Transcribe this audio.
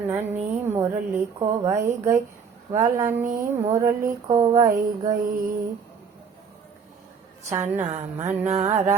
કાનાની મોરલી ખોવાઈ ગઈ, વાલાની મોરલી ખોવાઈ ગઈ. છાના માના.